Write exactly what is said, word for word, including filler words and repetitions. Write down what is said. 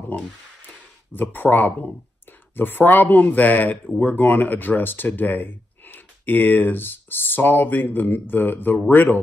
The problem. The problem that we're going to address today is solving the, the, the riddle.